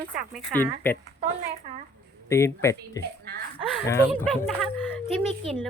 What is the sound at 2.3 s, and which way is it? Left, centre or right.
A woman's voice, centre.